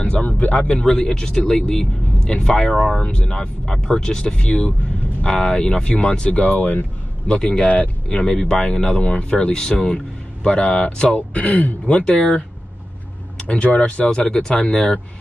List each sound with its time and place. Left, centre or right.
0.0 s a sound: left
0.3 s speech: left; by 3.0 s centre
3.0 s speech: left
3.3 s speech: centre
6.5 s speech: left
7.2 s speech: left
7.6 s speech: left
11.1 s speech: left
13.5 s speech: left; by 14.9 s centre